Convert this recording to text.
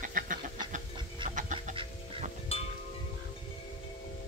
(no speech)